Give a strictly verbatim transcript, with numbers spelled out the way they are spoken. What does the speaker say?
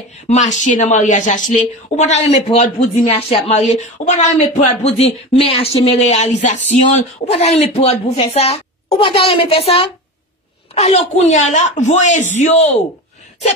Mache nan maryaj Ashley, ou pa ta renmen proud pou di men Ashley ap marye, ou pa ta renmen proud pou di men Ashley men reyalizasyon, ou pa ta renmen proud pou fè sa? Ou pa ta renmen fè sa? Alò kounya la, voye zye w. Se.